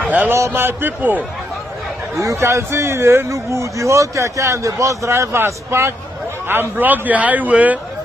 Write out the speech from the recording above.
Hello, my people. You can see in Enugu, the whole keke and the bus drivers park and block the highway.